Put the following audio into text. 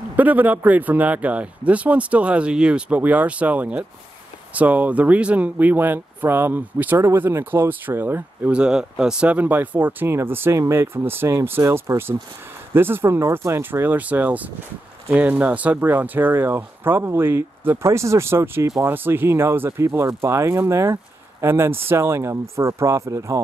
Bit of an upgrade from that guy. This one still has a use, but we are selling it. So the reason we went from, we started with an enclosed trailer. It was a 7x14 of the same make from the same salesperson. This is from Northland Trailer Sales in Sudbury, Ontario. Probably the prices are so cheap, honestly, he knows that people are buying them there and then selling them for a profit at home.